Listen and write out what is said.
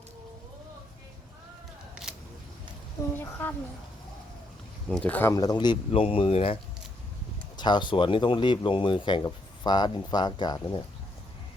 มันจะข้ามแล้ว มันจะค่ำแล้วต้องรีบลงมือนะ ชาวสวนนี่ต้องรีบลงมือแข่งกับฟ้าดินฟ้าอากาศนะเนี่ย